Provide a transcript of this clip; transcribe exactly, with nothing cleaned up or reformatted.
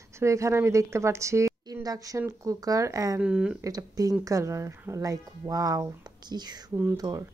So এখানে আমি দেখতে পাচ্ছি induction cooker and এটা pink colour, like wow, কি সুন্দর।